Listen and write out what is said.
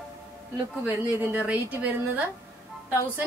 Look വരുന്നത്. ഇതിന്റെ rate വരുന്നത് 1000.